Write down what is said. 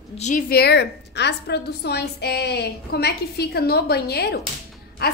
De ver as produções, como é que fica no banheiro.